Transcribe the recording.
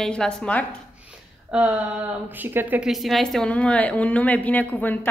Aici la Smart. Și cred că Cristina este un nume binecuvântat.